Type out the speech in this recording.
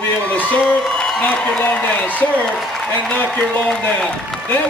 Be able to serve, knock your lawn down, serve, and knock your lawn down. That